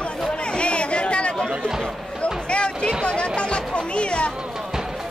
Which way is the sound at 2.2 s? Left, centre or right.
Left.